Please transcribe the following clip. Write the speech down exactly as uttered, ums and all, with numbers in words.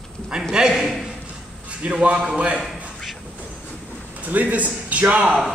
I'm begging you to walk away. To leave this job.